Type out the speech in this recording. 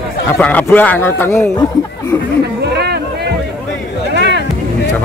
Abang-abang tengu.